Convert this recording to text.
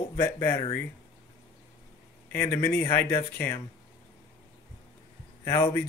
Battery and a mini HiDef cam. And I will be